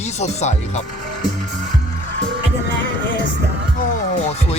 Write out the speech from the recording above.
สดใสครับ โอ้สวย.